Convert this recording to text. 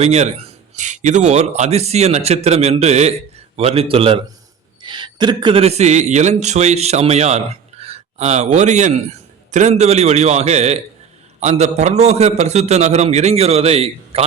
கவிஞர் இதுவோர் அதிசய நட்சத்திரம் என்று வர்ணித்துள்ளார். தீர்க்கதரிசி எலன் ஒயிட் அம்மையார் ஓரியன் திறந்தவெளி வழியாக அந்த பரலோக பரிசுத்த நகரம் இறங்கி வருவதை.